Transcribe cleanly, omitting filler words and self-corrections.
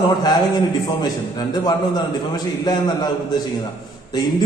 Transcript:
Not having any deformation. രണ്ട് പാർട്ടിനും എന്താണ്, deformation ഇല്ല എന്നല്ല ഉദ്ദേശിക്കുന്നത്. The.